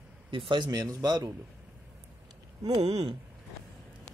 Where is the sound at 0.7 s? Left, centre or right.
Right.